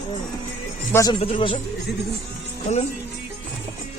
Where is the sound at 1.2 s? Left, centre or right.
Left.